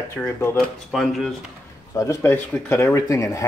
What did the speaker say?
Bacteria build up, sponges. So I just basically cut everything in half.